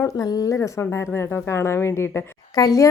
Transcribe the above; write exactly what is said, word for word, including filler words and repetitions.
നല്ല രസമുണ്ടായിരുന്നു കേട്ടോ കാണാൻ വേണ്ടിയിട്ട്. കല്യാണം.